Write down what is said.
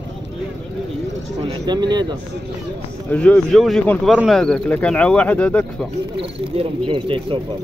يكون حتى من هذا. بجوج يكون كبر من هذاك، الا كان عا واحد هذاك كفى. ديرهم بجوج تيتصوفوا.